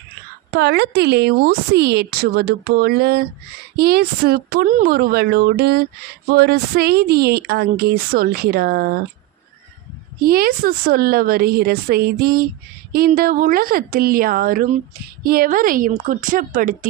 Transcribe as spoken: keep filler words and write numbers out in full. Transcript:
பழத்திலே ஊசி ஏற்றுவது போல இயேசு புன்முறுவலோடு ஒரு செய்தியை அங்கே சொல்கிறார். இயேசு சொல்ல வருகிற செய்தி, இந்த உலகத்தில் யாரும் எவரையும் குற்றப்படுத்தி.